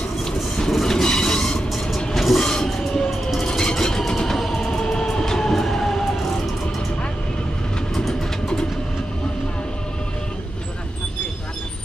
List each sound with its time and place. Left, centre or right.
0.2 s train: centre
2.1 s train: centre
2.4 s train: centre
3.3 s vehicle: centre
4.3 s music: centre
5.1 s train: centre
8.1 s train: centre